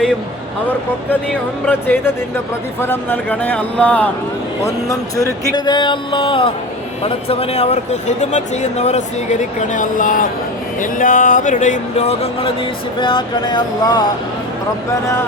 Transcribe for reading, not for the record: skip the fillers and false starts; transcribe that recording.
അവർക്കൊക്കെ നീ ഉംറ ചെയ്തതിന്റെ പ്രതിഫലം നൽകണേ അല്ലാ. ഒന്നും ചുരുക്കരുതേ അല്ലാ. പടച്ചവനെ, അവർക്ക് ഖിദ്മ ചെയ്യുന്നവരെ സ്വീകരിക്കണേ അല്ലാ. എല്ലാവരുടെയും രോഗങ്ങൾ നീ ശിഫയാക്കണേ അല്ലാ. റബ്ബനാ.